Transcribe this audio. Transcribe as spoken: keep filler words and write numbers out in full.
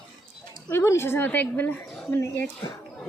ওই বনিস এক বেলা মানে এক।